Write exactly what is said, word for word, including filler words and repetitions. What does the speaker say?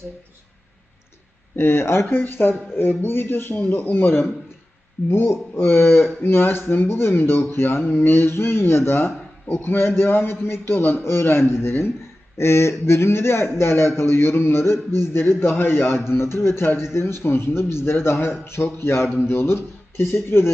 Ee, arkadaşlar e, bu video sonunda umarım bu e, üniversitenin bu bölümünde okuyan mezun ya da okumaya devam etmekte olan öğrencilerin e, bölümleri ile alakalı yorumları bizleri daha iyi aydınlatır ve tercihlerimiz konusunda bizlere daha çok yardımcı olur. Teşekkür ederim.